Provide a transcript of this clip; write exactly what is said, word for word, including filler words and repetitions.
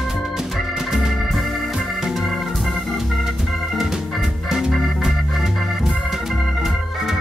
(no speech)